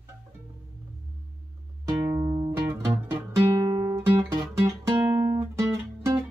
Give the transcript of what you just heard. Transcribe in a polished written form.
(no speech)